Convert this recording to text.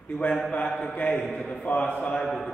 He went back again to the far side of the